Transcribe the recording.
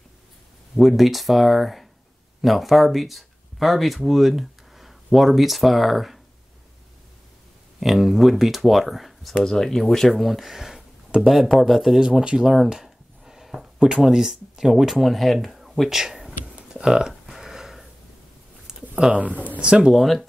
Wood beats fire. No, fire beats wood, water beats fire, and wood beats water. So it's like, you know, whichever one. The bad part about that is once you learned which one of these, you know, which one had which symbol on it,